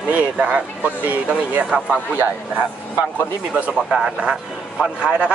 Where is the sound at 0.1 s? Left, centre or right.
Right.